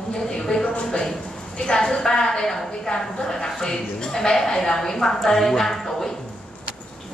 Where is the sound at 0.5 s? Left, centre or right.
Left.